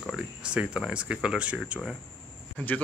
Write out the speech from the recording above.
गाड़ी सही तरह इसके कलर शेड जो है जी। तो।